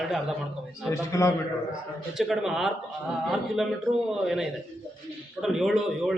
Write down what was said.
ಅರ್ಧ ಮಾಡ್ಕೊಬೇಕು. ಎಷ್ಟು ಕಿಲೋಮೀಟರ್? ಹೆಚ್ಚು ಕಡಿಮೆ 6 ಕಿಲೋಮೀಟ್ರು ಏನೋ ಇದೆ. ಟೋಟಲ್ 7 7.